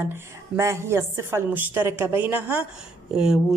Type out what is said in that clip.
ما هي الصفة المشتركة بينها؟